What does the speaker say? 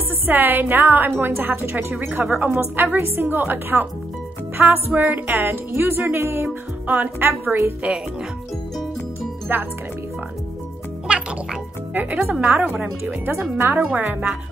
To say, now I'm going to have to try to recover almost every single account password and username on everything. That's gonna be fun. That's gonna be fun. It doesn't matter what I'm doing. It doesn't matter where I'm at.